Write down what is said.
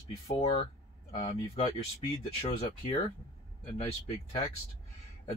Before, you've got your speed that shows up here, a nice big text. And